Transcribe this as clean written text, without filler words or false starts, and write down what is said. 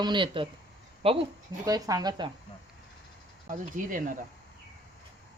म्हणून येतात. बाबू, तुका एक सांगायचा, माझं झीज येणार.